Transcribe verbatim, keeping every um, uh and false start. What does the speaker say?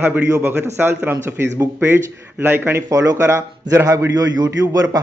हा व्हिडिओ बघत असाल तर आमचं Facebook page like आणि फॉलो करा. जर हा व्हिडिओ यूट्यूबवर पाहत.